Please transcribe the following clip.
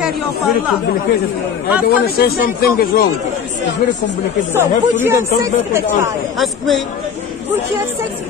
It's very complicated. I don't want to say something is wrong. It's very complicated. I have to So, would you have read and come back with sex with a the answer. child? Ask me. Would you have sex with